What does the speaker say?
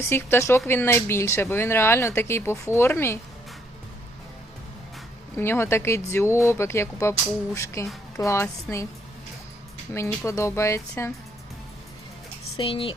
Усіх пташок він найбільше, бо він реально такий по формі. У нього такий дзьобик, як у папужки. Класний. Мені подобається. Синій.